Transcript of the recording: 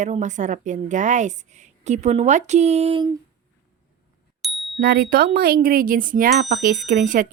Pero masarap yan, guys. Keep on watching! Narito ang mga ingredients niya. Paki-screenshot.